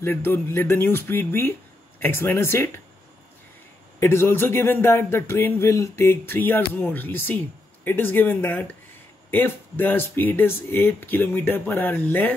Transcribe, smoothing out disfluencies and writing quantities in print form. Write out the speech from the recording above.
Let the new speed be x minus 8. It is also given that the train will take 3 hours more. Let's see. It is given that if the speed is 8 km per hour less,